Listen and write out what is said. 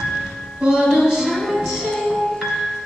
我都相信。